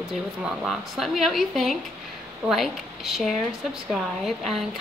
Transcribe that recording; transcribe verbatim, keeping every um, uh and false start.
Do with long locks. Let me know what you think. Like, share, subscribe, and